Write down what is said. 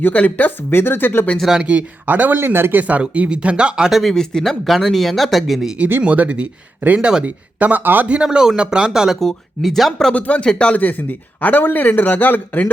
Eucalyptus, వెదురు చెట్లు పెంచడానికి అడవుల్ని నరికేశారు. ఈ విధంగా అటవీ విస్తీర్ణం గణనీయంగా తగ్గింది. ఇది మొదటిది. రెండవది, తమ ఆధీనంలో ఉన్న ప్రాంతాలకు నిజాం ప్రభుత్వం చట్టాలు చేసింది. అడవుల్ని రెండు